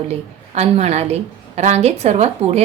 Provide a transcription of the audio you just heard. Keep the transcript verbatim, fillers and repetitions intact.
अन म्हणाले, रांगेत सर्वात पुढे.